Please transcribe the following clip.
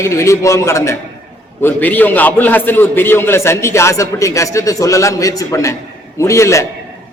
வெளியே போகாம கடந்தேன். ஒரு பெரியவங்க அபுல் ஹசன் ஒரு பெரியவங்களை சந்திக்க ஆசைப்பட்டு என் கஷ்டத்தை சொல்லலாம்னு முயற்சி பண்ணேன், முடியல.